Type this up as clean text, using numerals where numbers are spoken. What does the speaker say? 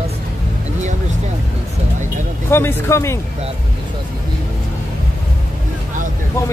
And he understands me, so I don't think Come is coming. Bad for me. Trust me, he's out there. Come.